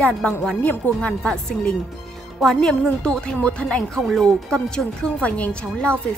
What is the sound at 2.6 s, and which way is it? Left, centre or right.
Speech, centre.